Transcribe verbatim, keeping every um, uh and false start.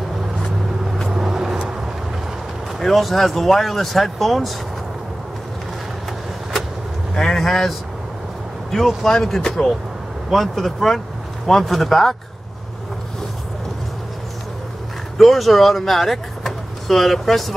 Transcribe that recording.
It also has the wireless headphones and it has dual climate control, one for the front, one for the back. Doors are automatic, so at a press of